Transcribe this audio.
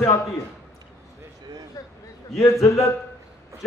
आती है। ये जिल्लत।